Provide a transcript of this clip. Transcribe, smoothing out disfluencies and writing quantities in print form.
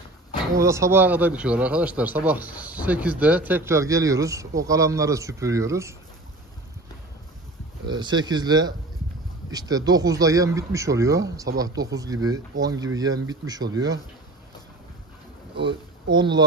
Onu da sabaha kadar bitiyor arkadaşlar. Sabah 8'de tekrar geliyoruz. O kalanları süpürüyoruz. 8 ile işte 9'da yem bitmiş oluyor. Sabah 9 gibi 10 gibi yem bitmiş oluyor. 10 ile